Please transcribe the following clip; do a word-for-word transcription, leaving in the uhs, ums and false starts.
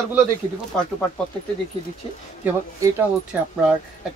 গুলো দেখিয়ে দিব, part two part প্রত্যেকটা দেখিয়ে দিচ্ছি। যেমন এটা হচ্ছে আপনার।